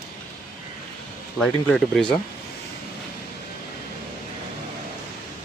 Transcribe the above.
Lighting plate Brezza.